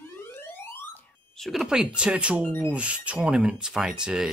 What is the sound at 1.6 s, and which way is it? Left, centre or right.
Speech, centre.